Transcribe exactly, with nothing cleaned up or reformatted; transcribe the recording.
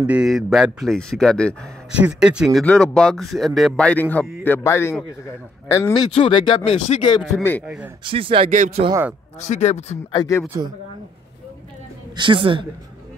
The bad place. She got the. She's itching. It's little bugs, and they're biting her. They're biting. And me too. They got me. She gave it to me. She said I gave it to her. She gave it to me. I gave it to her. She said.